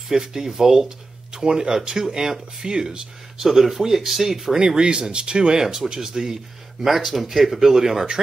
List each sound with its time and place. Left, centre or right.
0.1 s speech: centre
3.4 s speech: centre
4.6 s speech: right
7.0 s speech: centre